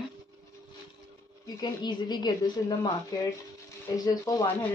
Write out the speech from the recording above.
You can easily get this in the market. It's just for 100.